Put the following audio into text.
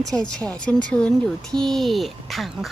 แฉะๆชื้นๆอยู่ที่ถัง